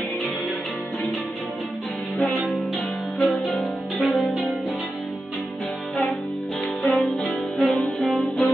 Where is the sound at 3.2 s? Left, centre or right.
Centre.